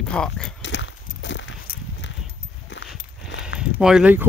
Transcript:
Park. My local.